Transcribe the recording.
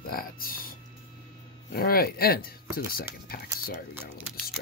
That. All right, and to the second pack. Sorry, we got a little distracted.